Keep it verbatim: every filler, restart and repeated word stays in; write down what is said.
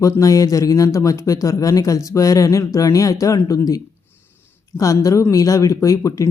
పోతున్నాయే, జరిగిందంతా మర్చిపోయి త్వరగానే కలిసిపోయారే అని రుద్రాణి అయితే అంటుంది. ఇంకా అందరూ మీలా విడిపోయి పుట్టింటి.